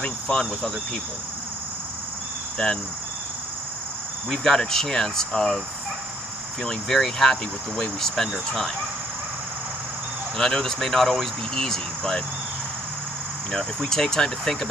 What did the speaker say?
Fun with other people, then we've got a chance of feeling very happy with the way we spend our time. And I know this may not always be easy, but if we take time to think about